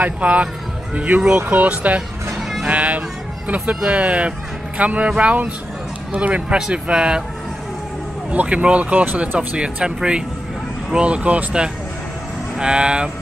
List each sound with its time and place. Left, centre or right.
0.0 s speech: right
8.3 s speech: right
9.6 s speech: centre